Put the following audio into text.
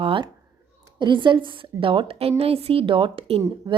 results.nic.in.